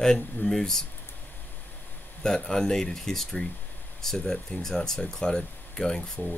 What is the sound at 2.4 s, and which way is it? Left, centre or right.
Speech, centre.